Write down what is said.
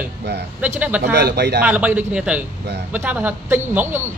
បាទ ដូច្នេះបើថា ល្បីដែរ បាទល្បីដូចគ្នាទៅ បើថាទិញហ្មងខ្ញុំ។